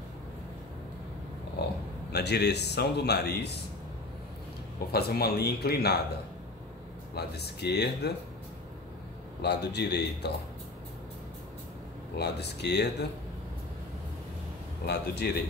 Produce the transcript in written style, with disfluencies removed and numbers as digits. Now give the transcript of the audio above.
Ó, na direção do nariz, vou fazer uma linha inclinada. Lado esquerdo, lado direito, ó. Lado esquerdo, lado direito.